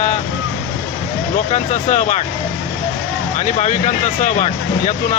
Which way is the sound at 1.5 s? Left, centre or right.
Left.